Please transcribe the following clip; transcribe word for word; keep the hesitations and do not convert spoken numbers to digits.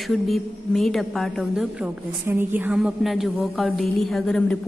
Should be made a part of the progress, यानी कि हम अपना जो वर्कआउट डेली है, अगर हम रिपोर्ट।